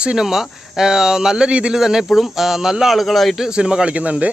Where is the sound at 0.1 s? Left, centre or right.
Centre.